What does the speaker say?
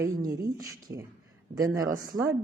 Країні річки, де не росла.